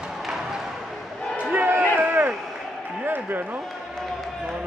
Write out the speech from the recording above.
Yeah! Yeah, no? No,